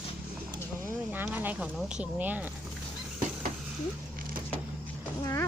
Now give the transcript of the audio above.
โอ้ยน้ำอะไรของน้องขิงเนี่ย น้ำ